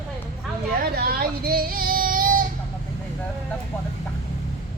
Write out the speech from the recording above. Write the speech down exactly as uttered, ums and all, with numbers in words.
เสียดายเด้ แล้วกูบอกแล้ว